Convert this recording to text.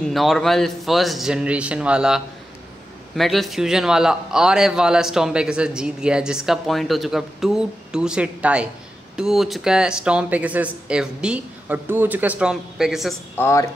Normal first generation वाला metal fusion वाला RF वाला स्टॉर्म पेगासस जीत गया है, जिसका पॉइंट हो चुका है 2-2 से टाई। 2 हो चुका है स्टॉर्म पेगासस FD और 2 हो चुका है स्टॉर्म पेगासस RE।